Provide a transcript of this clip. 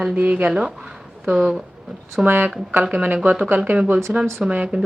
দিয়ে গেল। তো সুমাইয়া কালকে মানে গতকালকে আমি বলছিলাম সুমাইয়া কিন্তু।